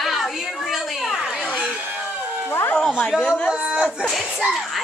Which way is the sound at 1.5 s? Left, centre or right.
Right.